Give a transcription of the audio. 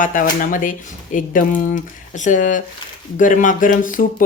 वातावरणामध्ये एकदम असं गरमागरम सूप.